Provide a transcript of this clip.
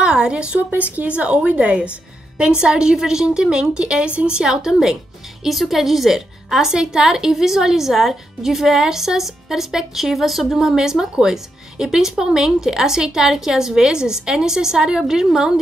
Área, sua pesquisa ou ideias. Pensar divergentemente é essencial também. Isso quer dizer aceitar e visualizar diversas perspectivas sobre uma mesma coisa, e principalmente aceitar que às vezes é necessário abrir mão.